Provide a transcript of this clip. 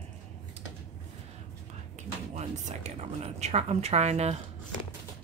Give me 1 second. I'm trying to.